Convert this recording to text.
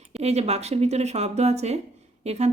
এই যে বাক্সের ভিতরে শব্দ আছে, এখান।